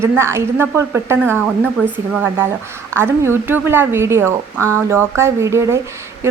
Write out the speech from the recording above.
ഇരുന്നപ്പോൾ പെട്ടെന്ന് ഒന്ന് പോയി സിനിമ കണ്ടാലോ, അതും യൂട്യൂബിൽ ആ വീഡിയോ, ആ ലോക്കായ വീഡിയോയുടെ.